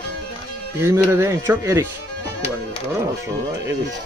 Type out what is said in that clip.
Bizim yörede en çok erik kullanıyoruz, doğru mu? Daha sonra erik.